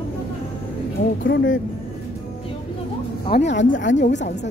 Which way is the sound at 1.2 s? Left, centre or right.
Left.